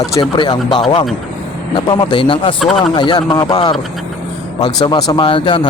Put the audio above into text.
At syempre ang bawang na pamatay ng aswang. Ayan mga par. Pagsama-sama dyan.